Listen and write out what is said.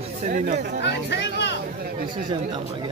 Seni.